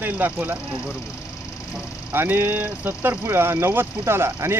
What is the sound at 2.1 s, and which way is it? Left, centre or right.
Speech, right.